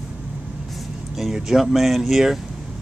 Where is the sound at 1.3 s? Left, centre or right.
Centre.